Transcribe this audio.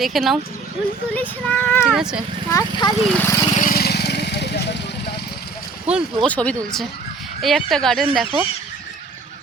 দেখে নাও। ফুল তুলিস না। ঠিক আছে। মাছ খাবি। ফুল, ও ছবি তুলছে। এই একটা গার্ডেন দেখো।